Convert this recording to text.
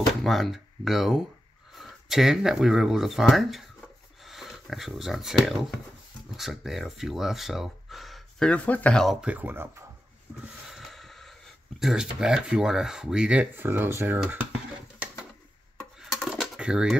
Pokemon Go tin that we were able to find. Actually, it was on sale. Looks like they had a few left, so figured what the hell, I'll pick one up. There's the back if you want to read it for those that are curious.